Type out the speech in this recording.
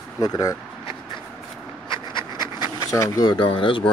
Look at that. Sound good, don't it? That's